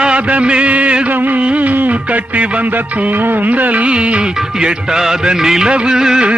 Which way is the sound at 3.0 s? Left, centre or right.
Right.